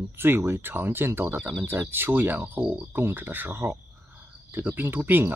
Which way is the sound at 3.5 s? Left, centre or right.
Right.